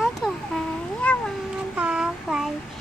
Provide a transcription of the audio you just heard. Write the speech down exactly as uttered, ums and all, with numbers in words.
Bye. Bye.